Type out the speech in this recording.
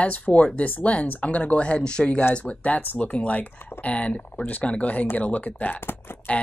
As for this lens, I'm going to go ahead and show you guys what that's looking like, and we're just going to go ahead and get a look at that.